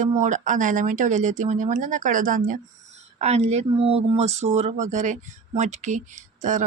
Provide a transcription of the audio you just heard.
मोड आणायला मी ठेवलेली होती, म्हणजे म्हणलं ना कडधान्य आणलेत, मूग, मसूर वगैरे, मटकी. तर.